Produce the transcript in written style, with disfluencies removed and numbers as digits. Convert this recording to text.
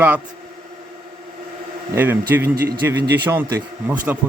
Lat, nie wiem, 90. Można